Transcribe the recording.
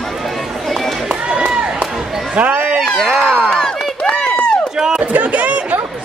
Nice! Yeah! Good job! Let's go, Gate!